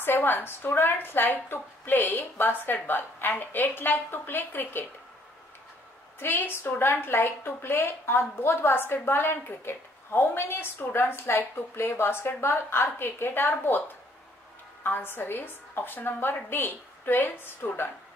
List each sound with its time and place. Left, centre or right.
0.0 s a woman's voice: left
6.1 s a woman's voice: left